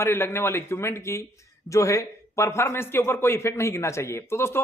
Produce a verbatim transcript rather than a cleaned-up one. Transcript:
हमारे लगने वाले इक्विपमेंट की जो है परफॉर्मेंस के ऊपर कोई इफेक्ट नहीं गिरना चाहिए। तो दोस्तों।